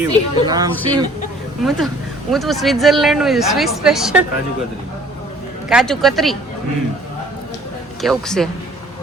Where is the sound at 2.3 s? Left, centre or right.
Centre.